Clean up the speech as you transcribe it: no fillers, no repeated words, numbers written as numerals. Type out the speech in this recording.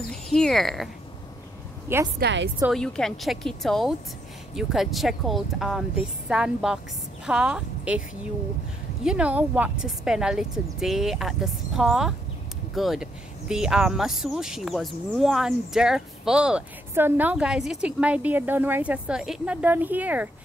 Here. Yes, guys, so you can check it out. You can check out the Sandbox Spa if you, you know, want to spend a little day at the spa. Good. The masseuse, she was wonderful. So now, guys, you think my day done right? So it's not done here.